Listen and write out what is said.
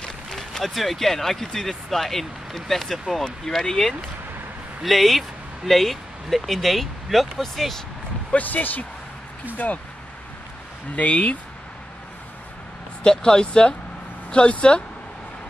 I'll do it again. I could do this like in better form. You ready, Ind? Leave, leave, Indy. Look, what's this? What's this, you fucking dog? Leave. Step closer. Closer.